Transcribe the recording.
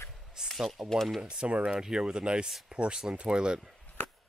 One somewhere around here with a nice porcelain toilet.